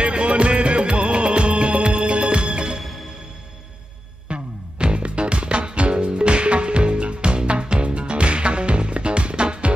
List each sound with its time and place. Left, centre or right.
0.0 s music of bollywood: right
4.3 s music: right